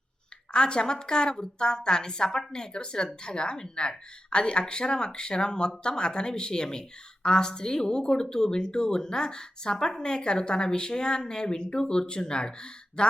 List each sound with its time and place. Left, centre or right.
0.5 s speech: left